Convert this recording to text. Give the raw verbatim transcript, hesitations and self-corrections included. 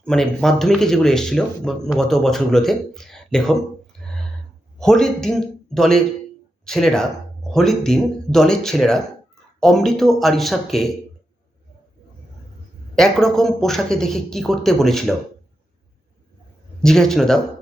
মানে মাধ্যমিকে যেগুলো এসেছিলো গত বছরগুলোতে। লেখো, হোলির দিন দলের ছেলেরা হোলির দিন দলের ছেলেরা অমৃত আর ইসাবকে একরকম পোশাকে দেখে কি করতে বলেছিল? জিজ্ঞাসা চিহ্ন দাও।